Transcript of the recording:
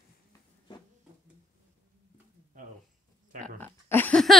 Uh-oh. Tack room.